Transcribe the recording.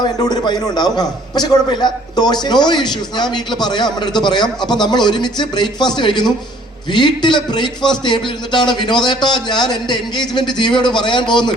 എന്റെ കൂടെ ഒരു പയ്യനും ഉണ്ടാവും. പക്ഷെ കുഴപ്പമില്ല, ദോശ. No issues. ഞാൻ വീട്ടിൽ പറയാം, നമ്മുടെ അടുത്ത് പറയാം. അപ്പൊ നമ്മൾ ഒരുമിച്ച് ബ്രേക്ക്ഫാസ്റ്റ് കഴിക്കുന്നു. വീട്ടിലെ ബ്രേക്ക്ഫാസ്റ്റ് ടേബിളിൽ ഇരുന്നിട്ടാണ് വിനോദേട്ടാ ഞാൻ എന്റെ എൻഗേജ്മെന്റ് ജീവയോട് പറയാൻ പോകുന്നത്.